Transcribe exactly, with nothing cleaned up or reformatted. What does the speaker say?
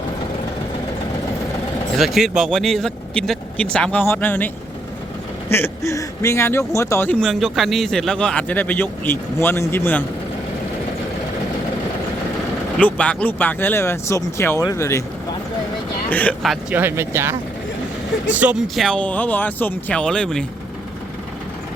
สคริปต์บอกวันนี้สักกินสักกินสามข้าวฮอตนะวันนี้ มีงานยกหัวต่อที่เมืองยกคันนี้เสร็จแล้วก็อาจจะได้ไปยกอีกหัวหนึ่งที่เมือง ลูกปากลูกปากได้เลยไหมสมแขวเลยตัวนี้ หวานด้วยไหมจ๊ะ ผัดเจียวให้ไหมจ๊ะ สมแขวเขาบอกว่าสมแขวเลยมันนี่